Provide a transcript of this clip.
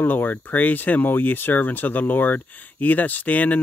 Lord. Praise him, O ye servants of the Lord, ye that stand in